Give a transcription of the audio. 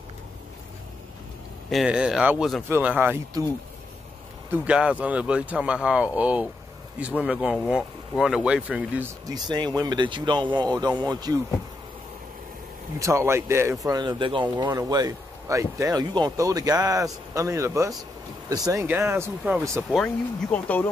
And I wasn't feeling how he threw guys under the bus. He talking about how, oh, these women are going to run away from you. These same women that you don't want or don't want you. You talk like that in front of them, they're going to run away. Like, damn, you going to throw the guys under the bus? The same guys who probably supporting you, you going to throw them